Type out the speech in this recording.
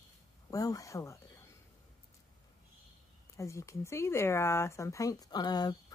Well, hello. As you can see, there are some paints on a